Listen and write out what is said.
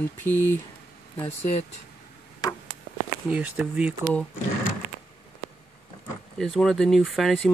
P. That's it. Here's the vehicle. It's one of the new Fantasy.